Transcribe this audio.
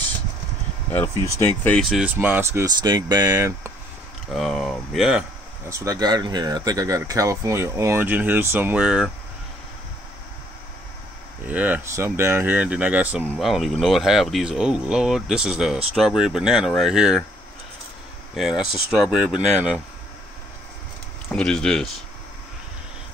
Got a few stink faces, Mosca, stink band. Yeah, that's what I got in here. I think I got a California orange in here somewhere. Yeah, some down here, and then I got some, I don't even know what half of these. Oh, Lord, this is the strawberry banana right here. Yeah, that's the strawberry banana. What is this?